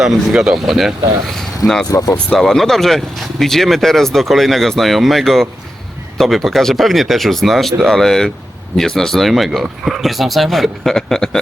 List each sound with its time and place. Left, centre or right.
0.0 s speech: centre
1.9 s speech: left
2.3 s speech: centre